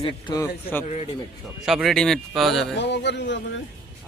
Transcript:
সব রেডিমেড, সব রেডিমেড পাওয়া যাবে।